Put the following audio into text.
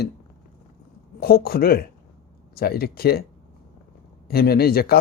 코크를 자, 이렇게 하면은 이제.